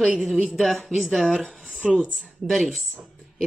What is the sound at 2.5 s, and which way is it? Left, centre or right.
Speech, centre.